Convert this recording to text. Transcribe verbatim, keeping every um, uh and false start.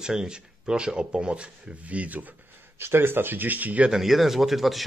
Ocenić. Proszę o pomoc widzów. czterysta trzydzieści jeden, jeden złoty dwa tysiące.